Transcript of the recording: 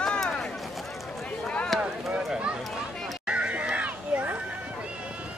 Yeah.